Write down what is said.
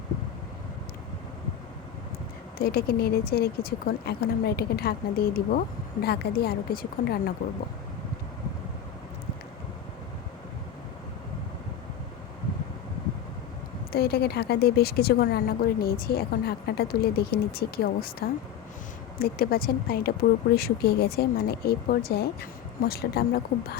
তো এটাকে নেড়ে চেড়ে কিছুক্ষণ এখন আমরা এটাকে ঢাকনা দিয়ে দিব। ঢাকা দিয়ে আরও কিছুক্ষণ রান্না করব। তো এটাকে ঢাকা দিয়ে বেশ কিছুক্ষণ রান্না করে নিয়েছি। এখন ঢাকনাটা তুলে দেখে নিচ্ছি কি অবস্থা। দেখতে পাচ্ছেন পানিটা পুরোপুরি শুকিয়ে গেছে। মানে এই পর্যায়ে মশলাটা আমরা খুব